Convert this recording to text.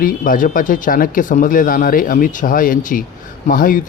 भाजपाचे चाणक्य समजले जाणारे अमित शहा यांची महायुती.